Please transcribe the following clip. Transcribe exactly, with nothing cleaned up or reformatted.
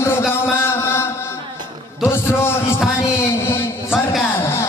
गाउँमा दोस्रो स्थानीय सरकार।